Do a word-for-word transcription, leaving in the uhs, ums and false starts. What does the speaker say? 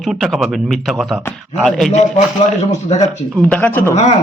প্রচুর টাকা পাবেন, মিথ্যা কথা। আর এই যে পাঁচ লাখ এই সমস্ত দেখাচ্ছি। দেখাচ্ছে তো। হ্যাঁ।